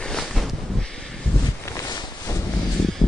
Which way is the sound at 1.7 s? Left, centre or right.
Left.